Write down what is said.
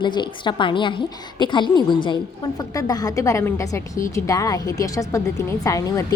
जे एक्स्ट्रा पाणी आहे ते खाली निघून जाईल. पण फक्त 10 ते 12 मिनिटासाठी जी डाळ आहे ती अशाच पद्धतीने चाळणीवरती.